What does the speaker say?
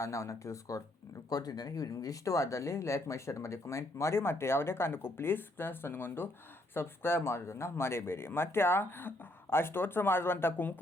ಕಾರಣವನ್ನು ಕೊಟ್ಟಿದ್ದೇನೆ. ನಿಮ್ಗೆ ಇಷ್ಟವಾದಲ್ಲಿ ಲೈಕ್ ಮಾಡಿ, ಶೇರ್ ಮಾಡಿ, ಕಮೆಂಟ್ ಮಾಡಿ. ಮತ್ತು ಯಾವುದೇ ಕಾರಣಕ್ಕೂ ಪ್ಲೀಸ್ ಫ್ರೆಂಡ್ಸ್, ನನಗೊಂದು ಸಬ್ಸ್ಕ್ರೈಬ್ ಮಾಡೋದನ್ನು ಮರಿಬೇಡಿ. ಮತ್ತು ಆ ಸ್ತೋತ್ರ ಮಾಡುವಂಥ ಕುಂಕುಮ.